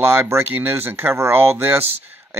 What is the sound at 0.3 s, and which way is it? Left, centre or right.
Speech, right.